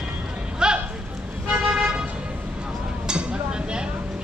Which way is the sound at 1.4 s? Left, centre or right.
Right.